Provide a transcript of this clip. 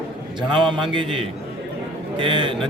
જણાવવા માંગીએ છીએ કે.